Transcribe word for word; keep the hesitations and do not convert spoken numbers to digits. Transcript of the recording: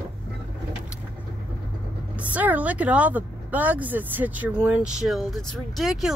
Sir, look at all the bugs that's hit your windshield. It's ridiculous.